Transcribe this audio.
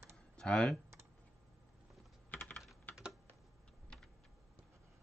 잘.